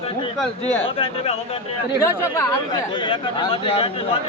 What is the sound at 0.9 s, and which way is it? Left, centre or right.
Speech, left.